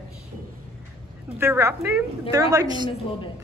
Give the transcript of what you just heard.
Their rap name? Their rap name is Lil Bitch.